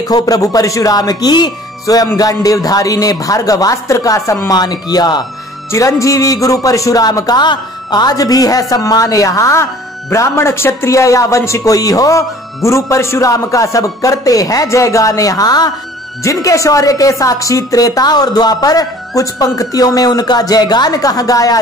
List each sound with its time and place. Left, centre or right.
0.1 s a man's voice: left
2.1 s a man's voice: left
4.5 s speech: left
5.7 s a man's voice: left
16.3 s a man's voice: left